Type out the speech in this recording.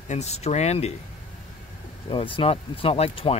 and strandy. So it's not like twine.